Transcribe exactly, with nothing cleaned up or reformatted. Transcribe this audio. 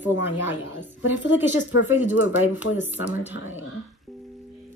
Full on yayas. But I feel like it's just perfect to do it right before the summertime.